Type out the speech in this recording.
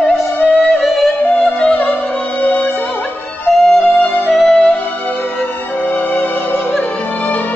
(no speech)